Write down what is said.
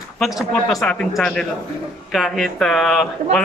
Pagsuporta sa ating channel kahit wala.